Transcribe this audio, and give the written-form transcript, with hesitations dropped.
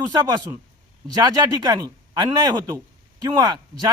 दिवसापासून ज्या ज्या ठिकाणी अन्याय होतो किंवा ज्या